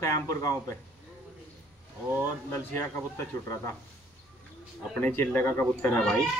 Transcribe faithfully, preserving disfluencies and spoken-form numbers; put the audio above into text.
कयामपुर गांव पे, और ललसिया कबूतर छूट रहा था। अपने चिल्ले का कबूतर है भाई।